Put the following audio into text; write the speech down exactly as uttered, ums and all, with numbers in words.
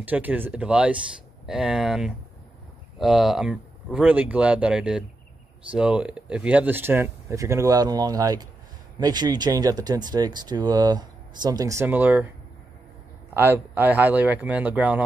Took his advice, and uh, I'm really glad that I did. So if you have this tent, if you're gonna go out on a long hike, make sure you change out the tent stakes to uh, something similar. I, I highly recommend the Groundhog.